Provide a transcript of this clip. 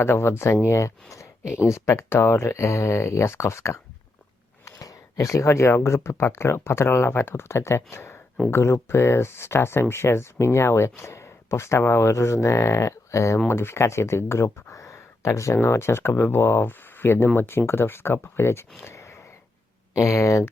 Dowodzenie inspektor Jaskowska. Jeśli chodzi o grupy patrolowe, to tutaj te grupy z czasem się zmieniały. Powstawały różne modyfikacje tych grup. Także no ciężko by było w jednym odcinku to wszystko opowiedzieć.